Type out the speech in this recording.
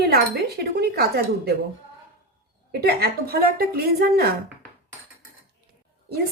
লাগবে সেটুকুনি কাঁচা দুধ দেব। এটা এত ভালো একটা ক্লিনজার না।